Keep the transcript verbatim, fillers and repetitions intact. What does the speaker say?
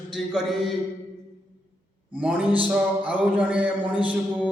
ସୃଷ୍ଟି କରି ମଣିଷ ଆଉ ଜଣେ ମଣିଷକୁ।